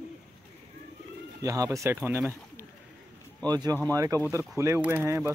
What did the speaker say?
यहाँ पे सेट होने में। और जो हमारे कबूतर खुले हुए हैं बस।